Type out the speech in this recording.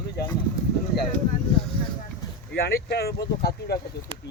જાણે જ બધું ખાતું રાખે છે.